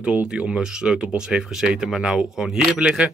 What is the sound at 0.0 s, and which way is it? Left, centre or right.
Speech, right.